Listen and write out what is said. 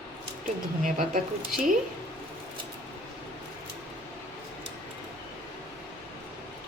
একটু ধনে পাতা কুচি।